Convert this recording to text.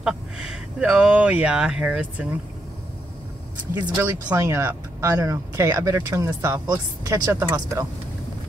Oh yeah, Harrison. He's really playing it up. I don't know. Okay, I better turn this off. We'll catch you at the hospital.